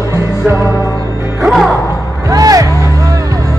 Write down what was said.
Come on! Hey!